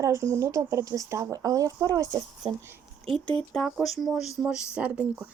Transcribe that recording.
По-справжньому нудно перед виставою, але я впоралася з цим. І ти також зможеш, серденько.